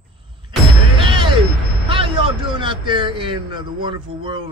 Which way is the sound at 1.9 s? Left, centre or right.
Centre.